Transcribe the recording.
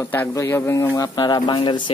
করতে আগ্রহী হবেন এবং আপনারা বাংলাদেশে।